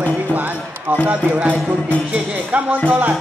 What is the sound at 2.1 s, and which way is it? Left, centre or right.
Music, right.